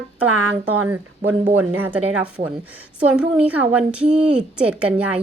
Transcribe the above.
คกลางตอนบนๆนะคะจะได้รับฝน ส่วนพรุ่งนี้ค่ะวันที่ 7 กันยาย